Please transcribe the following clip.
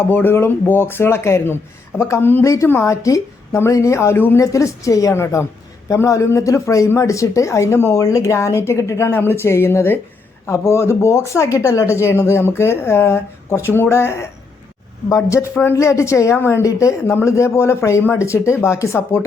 കബോർഡുകളും ബോക്സുകളൊക്കെ ആയിരുന്നു. അപ്പോൾ കംപ്ലീറ്റ് മാറ്റി നമ്മളിനി അലൂമിനിയത്തിൽ ചെയ്യാണ് കേട്ടോ. അപ്പോൾ നമ്മൾ അലൂമിനിയത്തിൽ ഫ്രെയിം അടിച്ചിട്ട് അതിന്റെ മുകളിൽ ഗ്രാനൈറ്റ് ഒക്കെ ഇട്ടിട്ടാണ് നമ്മൾ ചെയ്യുന്നത്. അപ്പോൾ ഇത് ബോക്സ് ആക്കിയിട്ടല്ല കേട്ടോ ചെയ്യുന്നത്. നമുക്ക് കുറച്ചും കൂടെ ബഡ്ജറ്റ് ഫ്രണ്ട്ലി ആയിട്ട് ചെയ്യാൻ വേണ്ടിയിട്ട് നമ്മൾ ഇതേപോലെ ഫ്രെയിം അടിച്ചിട്ട് ബാക്കി സപ്പോർട്ട്.